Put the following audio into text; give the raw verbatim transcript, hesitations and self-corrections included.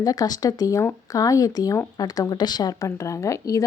அந்த கஷ்டத்தையும் காயத்தையும் அடுத்தவங்ககிட்ட ஷேர் பண்ணுறாங்க. இதை.